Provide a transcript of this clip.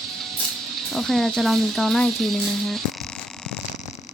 โอเค เราจะลองเป็นกองหน้าอีกทีหนึ่งนะฮะ